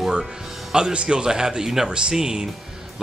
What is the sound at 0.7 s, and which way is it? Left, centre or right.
Speech, centre.